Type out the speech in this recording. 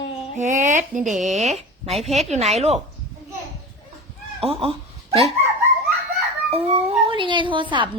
เพชรนี่เด๋ไหนเพชรอยู่ไหนลูก อ๋ออ๋อไหน โอ้นี่ไงโทรศัพท์